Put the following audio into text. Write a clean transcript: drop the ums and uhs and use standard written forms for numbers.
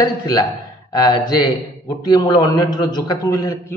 ପଚାରିଥିଲା ଯେ ଗୋଟିଏ ମୂଳ ଅନ୍ୟଟିର ଯୋଗାତ୍ମକ ହେଲେ।